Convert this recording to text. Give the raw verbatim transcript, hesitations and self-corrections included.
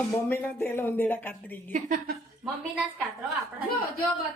મમ્મીનો તેલ ઉંદેડા કાતરી ગયા. મમ્મીના જ કાતરો આપણા. જો જો.